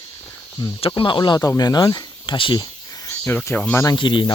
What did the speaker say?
조금만 올라오다 보면은 다시 이렇게 완만한 길이.